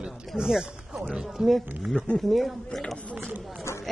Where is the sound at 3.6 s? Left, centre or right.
Left.